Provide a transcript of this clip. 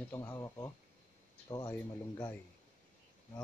Itong hawak ko, ito ay malunggay.